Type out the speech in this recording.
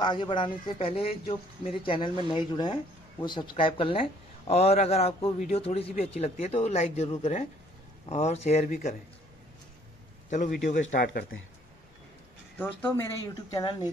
आगे बढ़ाने से पहले जो मेरे चैनल में नए जुड़े हैं वो सब्सक्राइब कर लें, और अगर आपको वीडियो थोड़ी सी भी अच्छी लगती है तो लाइक ज़रूर करें और शेयर भी करें। चलो वीडियो को स्टार्ट करते हैं। दोस्तों, मेरे YouTube channel.